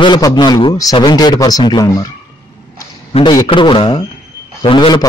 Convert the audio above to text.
2014 78%లో ఉన్నారు. అంటే ఇక్కడ కూడా 2014.